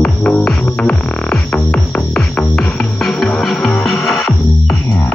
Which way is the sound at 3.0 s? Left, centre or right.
Centre.